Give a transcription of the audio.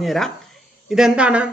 തരാം. ഇതെന്താണ്?